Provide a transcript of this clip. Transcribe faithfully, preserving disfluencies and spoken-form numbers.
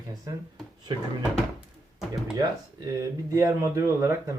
Makinesinin sökümünü yapacağız. Ee, bir diğer model olarak da